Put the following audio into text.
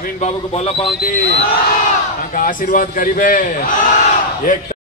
ନବୀନ ବାବୁକୁ ଭଲ ପାଆନ୍ତି, ତାଙ୍କ ଆଶୀର୍ବାଦ କରିବେ। ଏକ।